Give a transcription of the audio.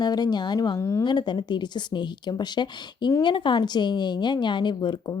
ഞാനും അങ്ങനെ തന്നെ തിരിച്ച് സ്നേഹിക്കും. പക്ഷേ ഇങ്ങനെ കാണിച്ചു കഴിഞ്ഞ് കഴിഞ്ഞാൽ ഞാൻ വെറുക്കും.